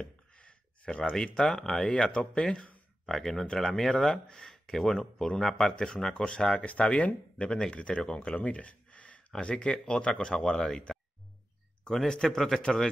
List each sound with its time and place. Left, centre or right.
0.0 s a sound: centre
1.3 s speech: centre
3.1 s speech: centre
6.6 s speech: left
12.1 s speech: centre